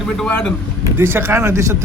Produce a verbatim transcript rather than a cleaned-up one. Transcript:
वाढन. देशा काय ना देशात.